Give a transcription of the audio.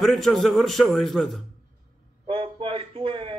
Priča završava, izgleda. Pa i tu je.